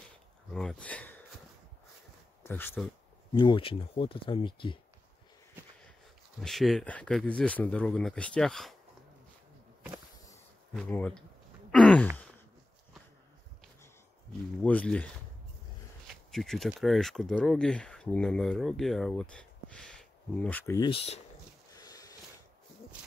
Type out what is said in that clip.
Вот. Так что не очень охота там идти. Вообще, как известно, дорога на костях. Вот. И возле чуть-чуть окраешку дороги, не на дороге, а вот немножко есть.